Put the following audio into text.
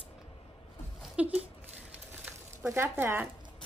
But got that.